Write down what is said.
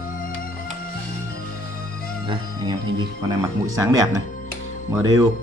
Đây, anh em thấy gì? Con này mặt mũi sáng đẹp này. MDO.